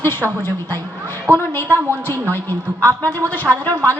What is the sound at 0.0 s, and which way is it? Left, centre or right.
A woman's voice, left.